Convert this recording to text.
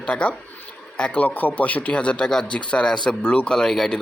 টাকা, 1,65,000 টাকা। জিক্সার আছে ব্লু কালার এই গাড়িটি।